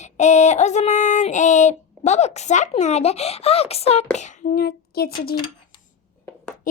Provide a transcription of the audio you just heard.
O zaman baba kızak nerede? Ha, kızak getireyim.